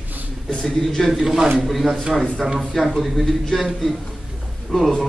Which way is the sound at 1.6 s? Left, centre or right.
Centre.